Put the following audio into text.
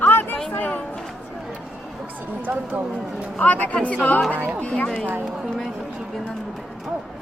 아, 네, 있어요. 혹시 이전 더 아, 네, 같이 넣어드릴게요. 근데 이거 구매해서 주긴 한데.